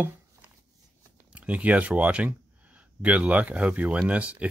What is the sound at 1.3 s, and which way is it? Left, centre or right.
Speech, right.